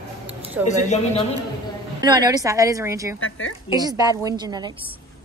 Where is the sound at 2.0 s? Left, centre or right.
Centre.